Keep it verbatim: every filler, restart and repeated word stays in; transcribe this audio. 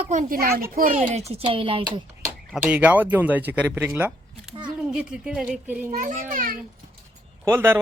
कोणती लावली? फोर व्हीलरची चावी लावतो. आता ही गावात घेऊन जायची का रिपेरिंगला? जुडून घेतली तिला, रिपेरिंग. खोल.